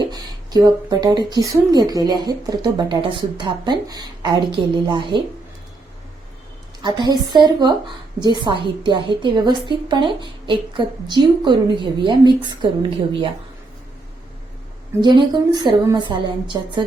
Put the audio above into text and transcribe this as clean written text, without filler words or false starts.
किंवा बटाटे किसून घेतलेले आहेत, तर तो बटाटा सुद्धा आपण ॲड केलेला आहे. आता हे सर्व जे साहित्य आहे ते व्यवस्थितपणे एकजीव करून घेऊया, मिक्स करून घेऊया, जेणेकरून सर्व मसाल्यांच्या चवी.